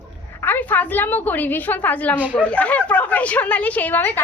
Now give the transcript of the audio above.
আমি ফাজলামো করি, ভীষণ ফাজলামো করি। প্রফেশনালি সেইভাবে।